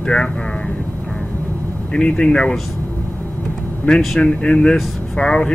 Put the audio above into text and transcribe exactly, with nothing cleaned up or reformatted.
Down, um, um, anything that was mentioned in this file here.